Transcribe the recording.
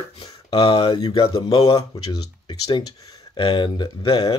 You've got the Moa, which is extinct, and then